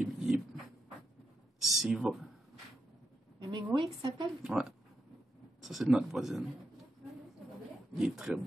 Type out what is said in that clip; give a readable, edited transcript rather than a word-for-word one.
Si va. Hemingway qui s'appelle? Ouais. Ça, c'est notre voisine. Il est très beau.